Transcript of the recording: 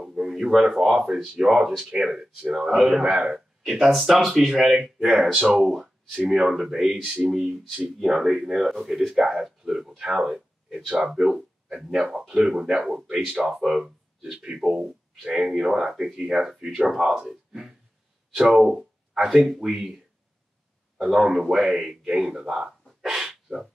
When you're running for office, you're all just candidates, you know, it doesn't matter. Get that stump speech ready. Yeah, so see me on debate, you know, they're like, okay, this guy has political talent. And so I built a political network based off of just people saying, you know what, I think he has a future in politics. Mm-hmm. So I think we, along the way, gained a lot. So.